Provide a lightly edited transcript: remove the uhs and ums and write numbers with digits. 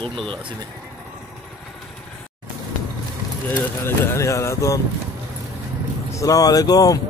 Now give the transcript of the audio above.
خوب نظر آسی نے۔ یہ ساڑے گھراں نے حالات ہن۔ السلام علیکم۔